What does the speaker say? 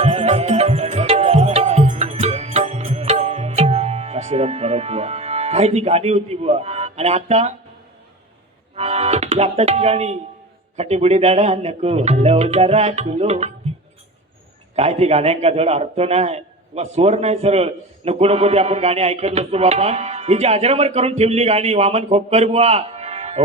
आता घडला कोकण. काशीराम परब बुवा, काय ती गाणी होती बुवा. आणि आता ही आताची गाणी, खटी बुडी दडा नको हलव जरा कुलो, काय ती गाण्यांका धड अर्थ नाही किंवा स्वर नाही सरळ. नको नको ते आपण गाणी ऐकत बसतो बाबा. ही जी अजरामर करून ठेवली गाणी वामन खोपकर बुवा.